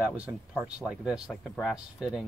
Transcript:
That was in parts like this, like the brass fitting.